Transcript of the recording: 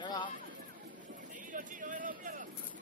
Seguilo, Chino, no pierdas.